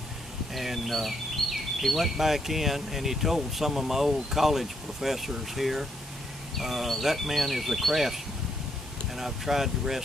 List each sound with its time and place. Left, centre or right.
0.6 s speech: centre